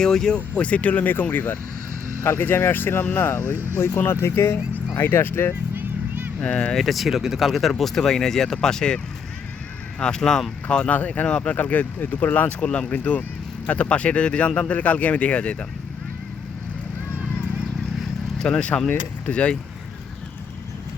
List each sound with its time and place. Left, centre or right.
0.0 s speech: centre
0.3 s speech: left
5.7 s vehicle: right
6.4 s speech: centre
6.7 s speech: centre
10.0 s speech: centre
10.8 s speech: left
18.3 s speech: centre
18.9 s speech: left